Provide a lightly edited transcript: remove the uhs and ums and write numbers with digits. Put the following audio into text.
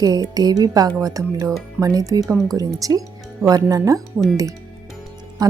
దేవి భాగవతంలో మణిద్వీపం గురించి వర్ణన ఉంది.